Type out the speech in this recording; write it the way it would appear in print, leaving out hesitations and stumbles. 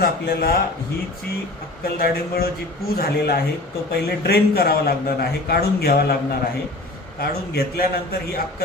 आपल्याला ही जी अक्कलदाढीमुळे जी पू झालेला आहे तो पहिले ड्रेन करावा लागणार आहे, काढून घ्यावा लागणार आहे. काढून घेतल्यानंतर ही अक्कल.